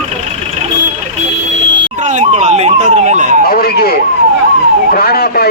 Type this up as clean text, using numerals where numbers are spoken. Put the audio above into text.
ನಿಂತ್ಕೊಳ್ಳ ಅಲ್ಲಿ ಇಂಥದ್ರ ಮೇಲೆ. ಅವರಿಗೆ ಪ್ರಾಣಾಪಾಯ.